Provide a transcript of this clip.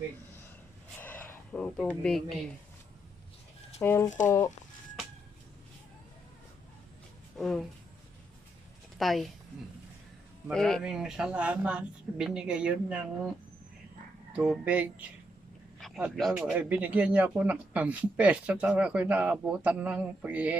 Yung tubig. Ayan po. Tay. Maraming salamat. Binigay yun ng tubig. At binigyan niya ako ng pampesta. Talaga ako'y naabutan ng pag.